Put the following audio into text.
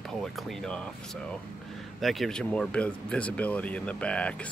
Pull it clean off, so that gives you more visibility in the back.